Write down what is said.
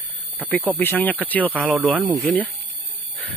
Tapi kok pisangnya kecil, kalau doan mungkin ya.